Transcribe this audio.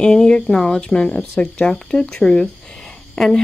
Any acknowledgement of subjective truth and